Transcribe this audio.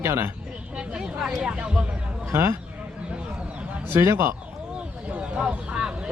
เจ้าน่ะ ฮะ ซื้อยังเกาะ?